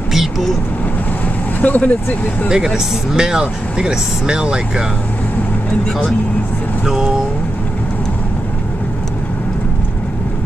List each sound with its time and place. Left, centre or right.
0.1 s vehicle: centre
1.6 s speech: left
2.5 s speech: centre
6.9 s speech: centre